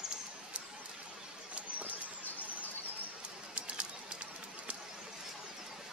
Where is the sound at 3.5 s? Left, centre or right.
Right.